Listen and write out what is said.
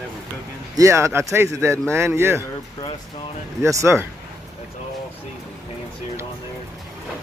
That we're cooking. Yeah, I tasted that, man. Yeah. Herb crust on it. Yes, sir. That's all seasoned, pan seared on there.